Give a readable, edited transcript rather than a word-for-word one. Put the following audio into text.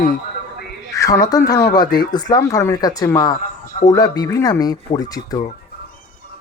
সনাতন ধর্মবাদে ইসলাম ধর্মের কাছে মা ওলা বিবি নামে পরিচিত।